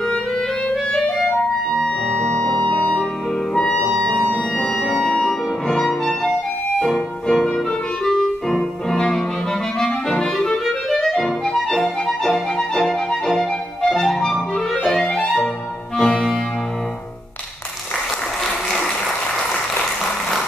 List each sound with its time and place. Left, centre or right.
0.9 s clarinet: centre
1.8 s music: centre
3.5 s clarinet: centre
4.9 s music: centre
13.9 s clarinet: centre
16.0 s music: centre